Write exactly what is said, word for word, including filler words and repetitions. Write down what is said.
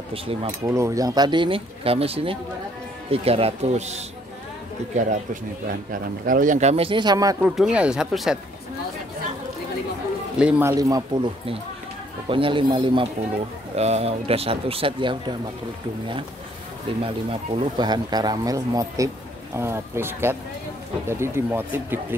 Ratus lima puluh. Yang tadi ini gamis ini tiga ratus. tiga ratus nih bahan karamel. Kalau yang gamis ini sama kerudungnya satu set lima lima puluh nih. Pokoknya lima lima puluh. Uh, udah satu set ya, udah sama kerudungnya. lima lima puluh bahan karamel motif uh, plisket. Jadi di motif di.